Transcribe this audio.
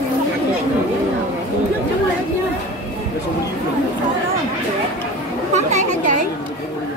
Mắm đây hả chị?